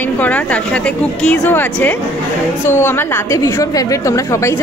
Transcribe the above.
করা, তার সাথে কুকিজও আছে। সো আমার লাতে ভীষণ ফেভারিট, তোমরা সবাই।